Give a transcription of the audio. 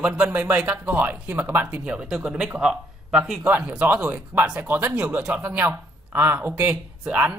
Vân vân mây mây các câu hỏi khi mà các bạn tìm hiểu về tokenomics của họ. Và khi các bạn hiểu rõ rồi, các bạn sẽ có rất nhiều lựa chọn khác nhau. À ok, dự án.